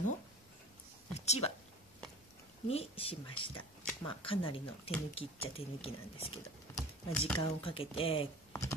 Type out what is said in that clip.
のうちわにしました。まあ、かなりの手抜きっちゃ手抜きなんですけど、時間をかけて。